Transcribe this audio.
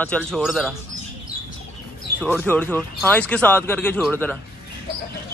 चल छोड़ जरा, छोड़ छोड़ छोड़, हाँ इसके साथ करके छोड़ जरा।